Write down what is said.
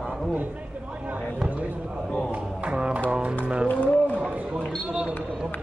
Madonna.